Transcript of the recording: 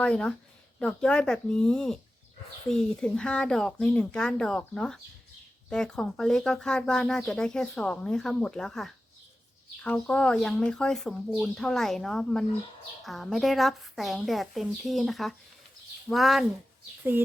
อยเนาะดอกย่อยแบบนี้4 ถึง 5 ดอกใน1ก้านดอกเนาะ แต่ของปาเล็กก็คาดว่าน่าจะได้แค่2นี่ค่ะหมดแล้วค่ะ เขาก็ยังไม่ค่อยสมบูรณ์เท่าไหร่เนาะมัน ไม่ได้รับแสงแดดเต็มที่นะคะ ว่านสี